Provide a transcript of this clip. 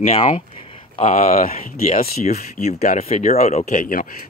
Now, yes, you've got to figure out, okay,